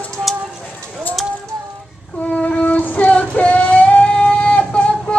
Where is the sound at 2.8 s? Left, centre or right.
Left.